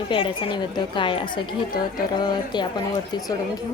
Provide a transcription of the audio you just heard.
पेढ्याचा नैवेद्य काय असं घेतं, तर ते आपण वरती चढवून घेऊ.